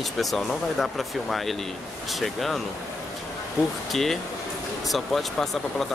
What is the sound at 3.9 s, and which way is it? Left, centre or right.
Speech, centre.